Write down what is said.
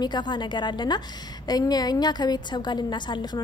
የሚከፋ ነገር አለና እኛ ከቤተሰብ ጋር ልናሳልፍ ነው።